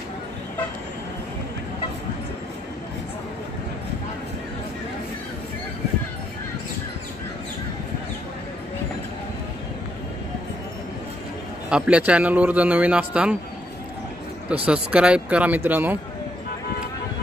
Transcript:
आपल्या चॅनलवर जर नवीन असताल तर सबस्क्राईब करा मित्रांनो.